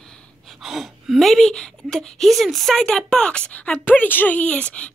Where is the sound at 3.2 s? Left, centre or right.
Left.